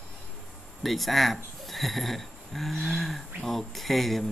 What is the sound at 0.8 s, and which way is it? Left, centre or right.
Speech, centre.